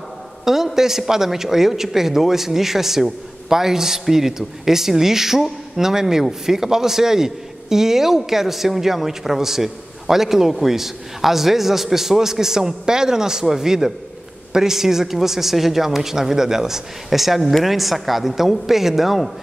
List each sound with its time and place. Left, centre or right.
0.7 s a man's voice: centre